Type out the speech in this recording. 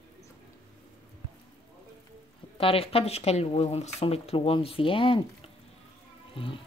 الطريقة باش كنلويهم خصهم يتلواو مزيان.